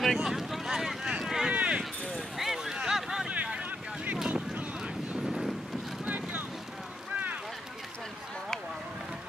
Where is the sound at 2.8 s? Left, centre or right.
Centre.